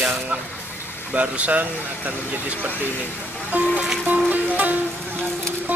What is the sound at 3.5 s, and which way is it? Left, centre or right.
Speech, right.